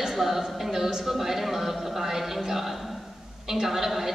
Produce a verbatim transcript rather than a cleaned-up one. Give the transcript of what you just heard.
Is love, and those who abide in love abide in God, and God abides.